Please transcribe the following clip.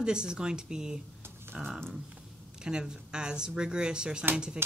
This is going to be kind of as rigorous or scientific.